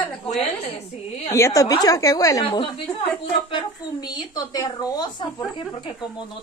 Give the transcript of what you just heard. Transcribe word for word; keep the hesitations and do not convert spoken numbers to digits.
Huele, sí. ¿Y estos bichos a qué huelen, vos? Estos bichos a puro perfumito de rosa. ¿Por qué? Porque como no